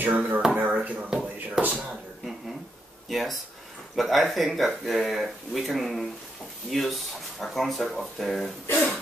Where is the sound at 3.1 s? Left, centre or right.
Centre.